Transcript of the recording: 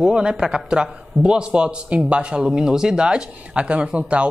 Boa, né, para capturar boas fotos em baixa luminosidade. A câmera frontal